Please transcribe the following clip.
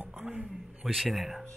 美味しいね。